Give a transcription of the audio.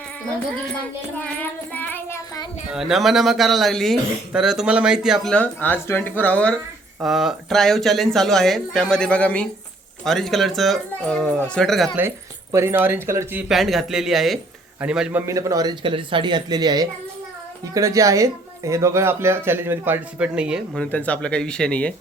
तुम्हाला दोघीला बांधलेलं मग आम्ही आलो. नमा नमा करायला लागली. तर तुम्हाला माहिती आहे, आपलं आज 24 hour trio challenge चालू आहे. त्यामध्ये बघा, मी ऑरेंज कलरचं स्वेटर घातलं आहे, परीनं ऑरेंज कलरची पॅन्ट घातलेली आहे आणि माझ्या मम्मीने पण ऑरेंज कलरची साडी घातलेली आहे. इकडं जे आहेत हे दोघं आपल्या चॅलेंजमध्ये पार्टिसिपेट नाही आहे, म्हणून त्यांचा आपला काही विषय नाही आहे.